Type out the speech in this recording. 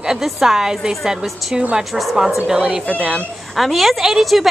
Of this size, they said, was too much responsibility for them. He is 82